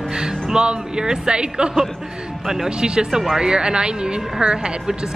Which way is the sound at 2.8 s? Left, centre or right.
Right.